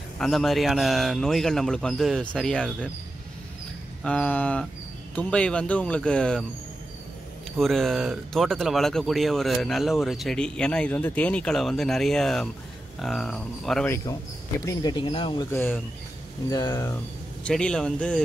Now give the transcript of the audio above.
அந்த மாதிரியான நோய்கள் நம்மளுக்கு வந்து சரியாகுது. தும்பை வந்து உங்களுக்கு ஒரு தோட்டத்தில் வளர்க்கக்கூடிய ஒரு நல்ல ஒரு செடி. ஏன்னா இது வந்து தேனீக்களை வந்து நிறைய வரவழைக்கும். எப்படின்னு கேட்டிங்கன்னா, உங்களுக்கு இந்த செடியில் வந்து